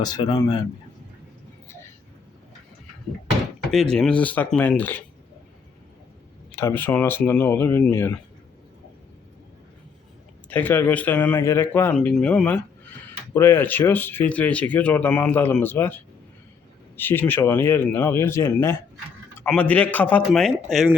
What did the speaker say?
Falan vermiyor. Bildiğimiz ıslak mendil. Tabi sonrasında ne olur bilmiyorum. Tekrar göstermeme gerek var mı bilmiyorum ama burayı açıyoruz. Filtreyi çekiyoruz. Orada mandalımız var. Şişmiş olanı yerinden alıyoruz yerine. Ama direkt kapatmayın. Evin